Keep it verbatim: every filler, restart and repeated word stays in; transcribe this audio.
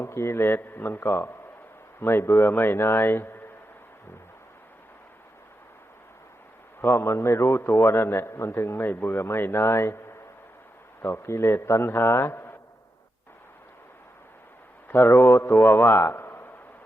กิเลสมันก็ ไม่เบื่อไม่นาย เพราะมันไม่รู้ตัวนั่นแหละมันถึงไม่เบื่อไม่นาย ต่อกิเลสตัณหา ถ้ารู้ตัวว่า